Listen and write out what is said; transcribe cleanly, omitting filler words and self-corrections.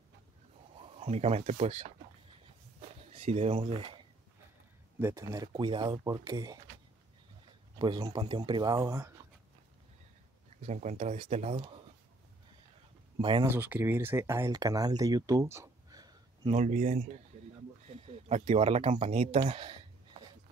Únicamente pues sí debemos de tener cuidado porque pues es un panteón privado, ¿verdad? Que se encuentra de este lado. Vayan a suscribirse al canal de YouTube. No olviden activar la campanita.